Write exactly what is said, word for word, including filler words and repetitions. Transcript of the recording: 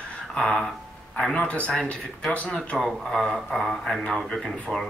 Uh, I'm not a scientific person at all. Uh, uh, I'm now working for